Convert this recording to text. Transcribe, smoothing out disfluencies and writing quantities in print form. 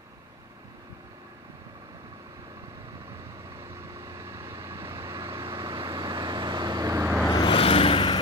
(no speech)